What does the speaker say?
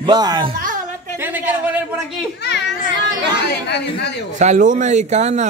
Bye. ¿Quién me quiere poner por aquí? Nadie, nadie, nadie. Salud mexicana.